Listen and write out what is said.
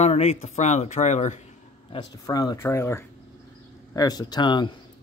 Underneath the front of the trailer, that's the front of the trailer. There's the tongue.